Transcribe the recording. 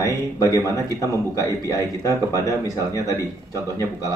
Bagaimana kita membuka API kita kepada misalnya tadi, contohnya Bukalapak.